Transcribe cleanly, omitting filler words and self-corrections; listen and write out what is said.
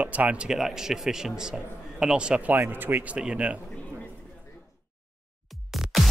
Got time to get that extra efficiency and also apply any tweaks that you know.